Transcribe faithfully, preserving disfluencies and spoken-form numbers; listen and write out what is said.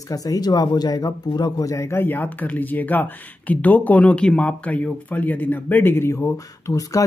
इसका सही जवाब हो जाएगा पूरक हो जाएगा। याद कर लीजिएगा कि दो कोणों की माप का योगफल यदि नब्बे डिग्री हो तो उसका।